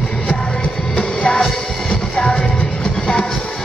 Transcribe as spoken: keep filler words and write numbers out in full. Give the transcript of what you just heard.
Cali, Cali, Cali, Cali.